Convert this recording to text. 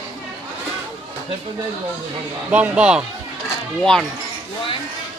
Bonbon. One.